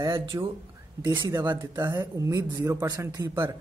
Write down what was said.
जो देसी दवा देता है। उम्मीद 0% थी, पर।